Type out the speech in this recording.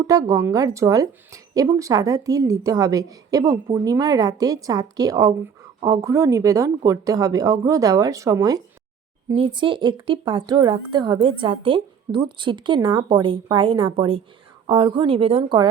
গঙ্গার জল এবং সাদা তিল নিতে হবে এবং পূর্ণিমার রাতে চাঁদকে অর্ঘ্য নিবেদন করতে হবে। অর্ঘ্য দেওয়ার সময় নিচে একটি পাত্র রাখতে হবে যাতে দুধ ছিটকে না পড়ে, পায়ে না পড়ে। অর্ঘ্য নিবেদন করার।